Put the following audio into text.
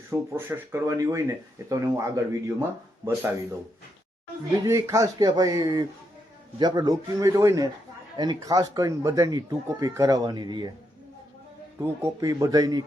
શું પ્રોસેસ કરવાની હોય ને એ તમને હું આગળ વિડીયોમાં બતાવી દઉં. બીજું એ ખાસ કે ભાઈ, જે આપણે ડોક્યુમેન્ટ હોય ને એની ખાસ કરીને બધાની ટુ કોપી કરાવવાની રહીએ. ટુ કોપી બધાની.